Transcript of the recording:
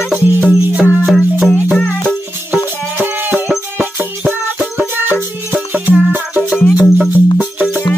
श्री राम ने करी है, इनकी तो पूजा श्री राम ने।